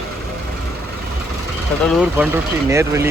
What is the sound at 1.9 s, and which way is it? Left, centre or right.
Speech, centre.